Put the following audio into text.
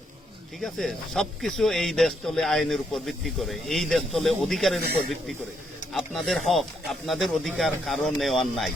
ঠিক আছে, সবকিছু এই দেশ চলে আইনের উপর ভিত্তি করে, এই দেশ চলে অধিকারের উপর ভিত্তি করে। আপনাদের হক, আপনাদের অধিকার কারো নেওয়ার নাই।